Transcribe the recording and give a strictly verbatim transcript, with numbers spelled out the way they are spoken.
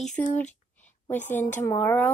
Food within tomorrow.